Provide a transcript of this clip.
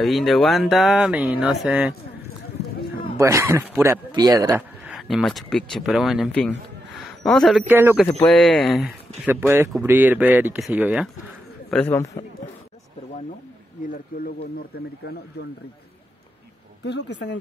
De Huántar y no sé. Bueno, pura piedra, ni Machu Picchu, pero bueno, en fin. Vamos a ver qué es lo que se puede descubrir, ver y qué sé yo, ¿ya? Por eso vamos. Peruano y el arqueólogo norteamericano John Rick. ¿Qué es lo que están